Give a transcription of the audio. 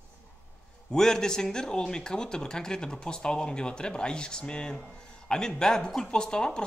Where десеңдер, ол мен как будто бір конкретно бір пост алып алғым келіп жатыр, иә, бір айдишкасымен. А мен бүкіл постты аламын.